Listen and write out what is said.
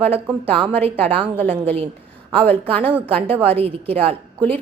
பளபளக்கும் தாமரைத் தடாகங்களில் அவள் கனவு கண்டவாறு இருக்கிறாள். குளிர்.